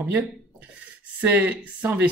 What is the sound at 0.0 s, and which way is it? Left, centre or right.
Speech, right.